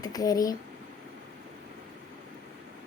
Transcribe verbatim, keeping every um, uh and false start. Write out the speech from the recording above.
കയറി.